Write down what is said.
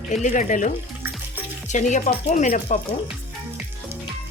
ఎల్లిగడ్డలు, శనగపప్పు, మినప్పప్పు.